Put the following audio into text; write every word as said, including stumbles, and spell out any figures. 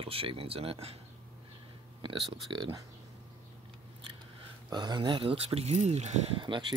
Little shavings in it. And this looks good. But other than that, it looks pretty good. I'm actually